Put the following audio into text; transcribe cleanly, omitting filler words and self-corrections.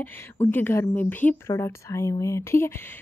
उनके घर में भी प्रोडक्ट्स आए हुए हैं, ठीक है।